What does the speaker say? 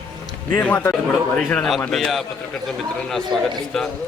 ನೀನು ಮಾತಾಡ್ಬಿಡು, ಹರೀಶಣ್ಣನೇ ಮಾತಾಡಿ. ಆತ್ಮೀಯ ಪತ್ರಕರ್ತ ಮಿತ್ರರನ್ನ ಸ್ವಾಗತಿಸ್ತಾ.